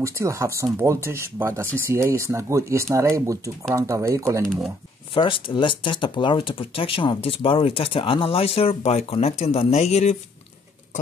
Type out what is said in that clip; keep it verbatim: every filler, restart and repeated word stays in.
We still have some voltage, but the C C A is not good. It's not able to crank the vehicle anymore. First, let's test the polarity protection of this battery tester analyzer by connecting the negative.